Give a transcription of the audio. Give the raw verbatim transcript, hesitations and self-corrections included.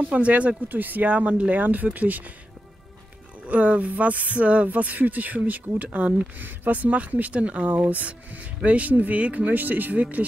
Kommt man sehr, sehr gut durchs Jahr. Man lernt wirklich, äh, was, äh, was fühlt sich für mich gut an, was macht mich denn aus, welchen Weg möchte ich wirklich.